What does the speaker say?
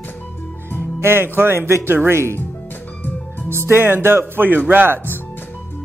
And claim victory. Stand up for your rights.